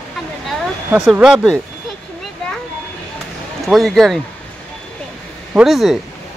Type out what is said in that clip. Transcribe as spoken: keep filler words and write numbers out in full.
I don't know. That's a rabbit. I'm taking it there. So what are you getting? This. What is it?